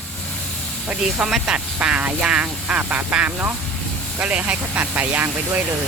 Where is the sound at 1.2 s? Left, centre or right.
Centre.